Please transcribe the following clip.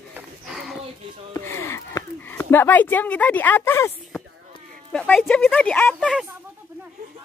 Mbak Paijem, kita di atas. Mbak Paijem, kita di atas.